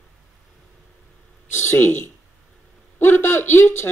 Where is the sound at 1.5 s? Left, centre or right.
Left.